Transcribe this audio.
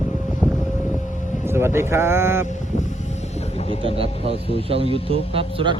สวัสดีครับ ยินดีต้อนรับเข้าสู่ช่อง YouTube ครับสุรัตน์